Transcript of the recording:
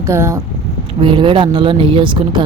ఇంకా వేడివేడి అన్నంలో నెయ్యి వేసుకుని.